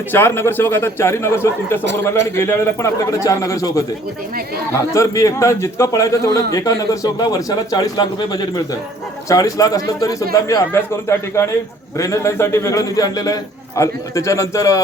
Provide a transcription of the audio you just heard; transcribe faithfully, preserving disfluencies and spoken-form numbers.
चार नगरसेवक, आता चारही नगरसेवक तुमच्या समोर भरले आणि गेल्या वेळेला पण आपल्याकडे चार नगरसेवक होते. हा, तर मी एकटा जितकं पळायचं तेवढं एका नगरसेवकला वर्षाला चाळीस लाख रुपये बजेट मिळतंय. चाळीस लाख असलं तरी सुद्धा मी अभ्यास करून त्या ठिकाणी ड्रेनेज लाईनसाठी वेगळं निधी आणलेलं आहे. आल- त्याच्यानंतर.